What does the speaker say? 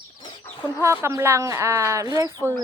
คุณพ่อกำลังเลื่อยฟืน